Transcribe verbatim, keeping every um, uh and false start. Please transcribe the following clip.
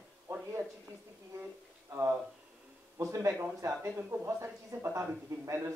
और ये अच्छी चीज़ थी कि ये आ, मुस्लिम बैकग्राउंड से आते हैं, तो उनको बहुत सारी चीज़ें पता भी थी कि मैनर्स।